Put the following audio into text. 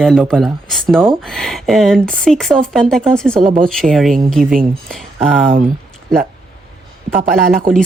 Yellow pala. Snow. And Six of Pentacles is all about sharing, giving. Papaalala ko.